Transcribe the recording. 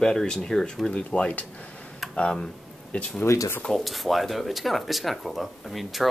Batteries in here, it's really light. It's really difficult to fly though. It's kind of cool though. I mean, Charles.